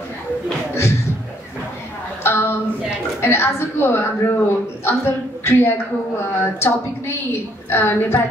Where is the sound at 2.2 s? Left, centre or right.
Left.